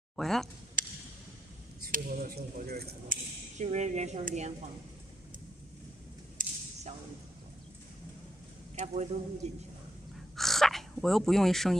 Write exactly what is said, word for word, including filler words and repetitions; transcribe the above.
回来。生活的生活就是。是不是人生巅峰？小日子，该不会都录进去了？嗨，我又不用声音。